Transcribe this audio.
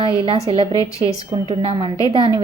ఇలా సెలబ్రేట్ చేసుకుంటున్నామంటే దాని.